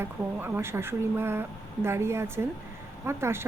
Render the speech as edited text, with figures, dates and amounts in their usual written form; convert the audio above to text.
দেখো আমার শাশুড়ি মা দাঁড়িয়ে আছেন, আর তার